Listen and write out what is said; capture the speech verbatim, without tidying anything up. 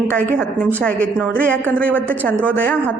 ಎಂಟಾಗಿ ಹತ್ತು ನಿಮಿಷ ಆಗೈತೆ ನೋಡ್ರಿ. ಯಾಕಂದ್ರೆ ಇವತ್ತು ಚಂದ್ರೋದಯ ಹತ್ತು.